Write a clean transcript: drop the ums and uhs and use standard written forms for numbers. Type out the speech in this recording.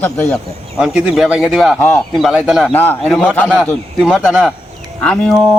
আছে। অন কি তুমি বিয়া ভাঙে দিবা? হ্যাঁ। তুমি বালাইতা না? না, এনে তুমি মরতা না? তুই। তুমি মরতা না? আমিও।